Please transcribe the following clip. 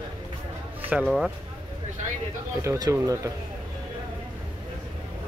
সালোয়ার, এটা হচ্ছে ওড়নাটা।